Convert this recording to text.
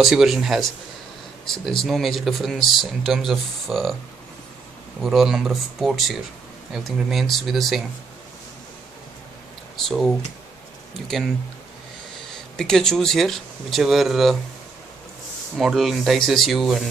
Losi version has. So there's no major difference in terms of overall number of ports here. Everything remains to be the same. So you can pick your choose here, whichever model entices you and